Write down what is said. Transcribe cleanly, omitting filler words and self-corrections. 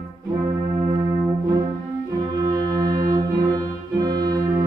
(no speech)